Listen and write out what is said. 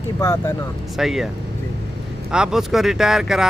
की बात है ना। सही है। जी। आप उसको रिटायर करा।